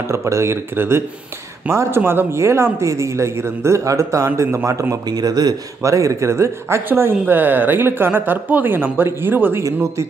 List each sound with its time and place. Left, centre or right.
0.1 s a man's voice: right
5.1 s speech: right
5.8 s speech: right